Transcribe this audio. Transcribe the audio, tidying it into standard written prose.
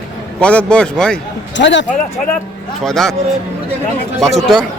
কয় দাঁত বয়স ভাই? 6 দাঁত। 6 দাঁত। বাছুরটা?